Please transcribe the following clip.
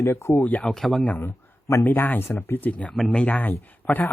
เลือกคู่อย่าเอาแค่ว่าเหงา มันไม่ได้สำหรับพิจิกเนี่ยมันไม่ได้ เพราะถ้า